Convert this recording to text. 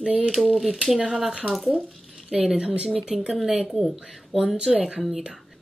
내일도 미팅을 하나 가고 내일은 점심 미팅 끝내고 원주에 갑니다.